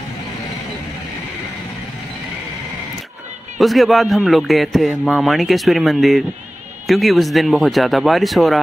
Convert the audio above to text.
उसके बाद हम लोग गए थे माँ माणिकेश्वरी मंदिर, क्योंकि उस दिन बहुत ज़्यादा बारिश हो रहा।